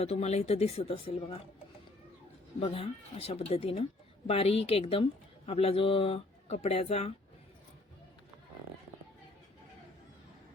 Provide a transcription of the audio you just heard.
तुम्हाला इथं दिसत असेल बघा. बघा अशा पद्धतीनं बारीक एकदम आपला जो कपड्याचा.